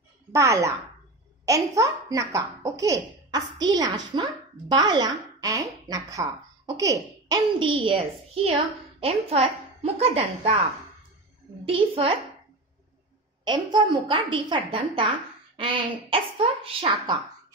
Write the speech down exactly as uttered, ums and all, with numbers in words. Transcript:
Bala, N for Naka. Okay, Asti Lashma, Bala and Nakha. Okay, M D S. Here M for Mukadanta, D for M for Mukha, D for Danta and S for Shaka.